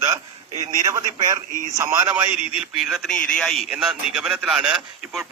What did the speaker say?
നിരവധി പേർ ഈ സമാനമായ രീതിയിൽ പീഡനത്തിന് ഇരയായി എന്ന നിഗമനത്തിലാണ് ഇപ്പോൾ.